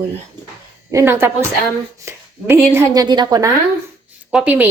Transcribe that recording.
Yun lang. Tapos, binilhan niya din ako ng Coffee Mate.